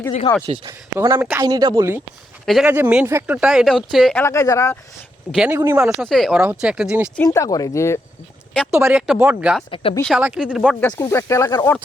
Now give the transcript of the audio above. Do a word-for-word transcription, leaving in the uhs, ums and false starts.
KG খাওয়া শেষ। তখন আমি কাহিনীটা বলি। এই জায়গায় যে মেন ফ্যাক্টরটা, এটা হচ্ছে এলাকায় যারা জ্ঞানীগুণী মানুষ আছে ওরা হচ্ছে একটা জিনিস চিন্তা করে যে এতবারই একটা বট গাছ, একটা বিশাল আকৃতির বট গাছ কিন্তু একটা এলাকার অর্থ।